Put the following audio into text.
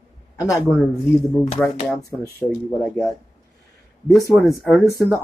I'm not going to review the movies right now. I'm just going to show you what I got. This one is Ernest and the